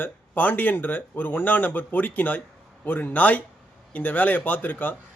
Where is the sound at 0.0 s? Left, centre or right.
Left.